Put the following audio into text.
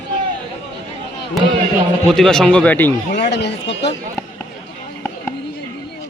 প্রতিভা সংঘ batting. Message করতো।